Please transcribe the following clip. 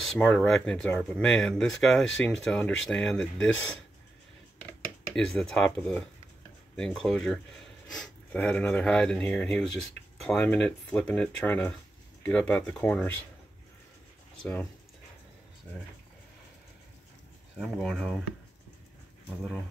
Smart arachnids are, but man, this guy seems to understand that this is the top of the enclosure. If I had another hide in here and he was just climbing it, flipping it, trying to get up out the corners. So I'm going home. My little